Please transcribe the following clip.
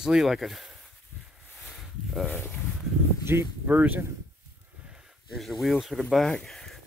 Like a Jeep version. Here's the wheels for the back.